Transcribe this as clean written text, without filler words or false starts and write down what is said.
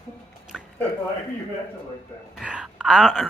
Why are you acting like that?